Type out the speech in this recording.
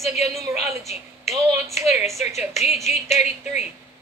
Of your numerology. Go on Twitter and search up GG33.